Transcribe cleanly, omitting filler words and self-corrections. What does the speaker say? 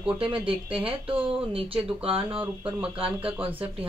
कोटे में देखते हैं तो नीचे दुकान और ऊपर मकान का कॉन्सेप्ट।